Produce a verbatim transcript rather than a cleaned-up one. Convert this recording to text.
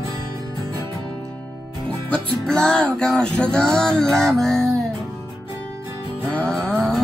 Pourquoi tu pleures quand je te donne la main? Ah.